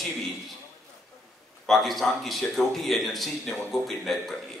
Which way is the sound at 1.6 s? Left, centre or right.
Centre.